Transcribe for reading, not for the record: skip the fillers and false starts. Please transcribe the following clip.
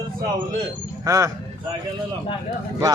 हां.